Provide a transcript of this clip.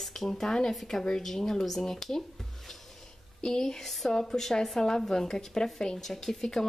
Esquentar, né? Fica verdinha a luzinha aqui. E só puxar essa alavanca aqui pra frente. Aqui ficam